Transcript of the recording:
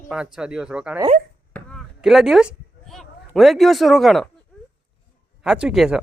5-6 દિવસ રોકાણ. હે, કેટલા દિવસ? હું એક દિવસ રોકાણો. સાચું કે છો?